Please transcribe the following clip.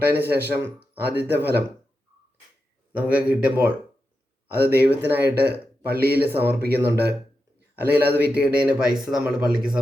അതിന് ശേഷം ആദ്യത്തെ ഫലം നമുക്ക് കിട്ടുമ്പോൾ അത് ദൈവത്തിനായിട്ട് പള്ളിയിൽ സമർപ്പിക്കുന്നുണ്ട്. അല്ലെങ്കിൽ അത് വിറ്റ് കിട്ടിയതിന് പൈസ നമ്മൾ പള്ളിക്ക്.